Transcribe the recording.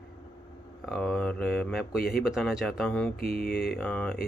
और मैं आपको यही बताना चाहता हूँ कि।